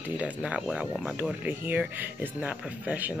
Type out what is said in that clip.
That's not what I want my daughter to hear. It's not professional.